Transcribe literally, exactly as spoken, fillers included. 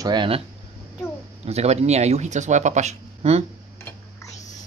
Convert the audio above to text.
Je, ne? Zdaj ga pa ni juhica svoja papaš. Hm?